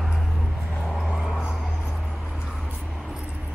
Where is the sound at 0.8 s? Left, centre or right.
Centre.